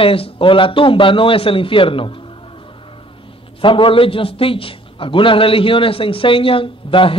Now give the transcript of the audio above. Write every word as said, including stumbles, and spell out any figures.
Es, o la tumba no es el infierno. Some religions teach Algunas religiones enseñan that.